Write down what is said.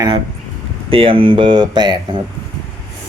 นะครับ เตรียมเบอร์8นะครับ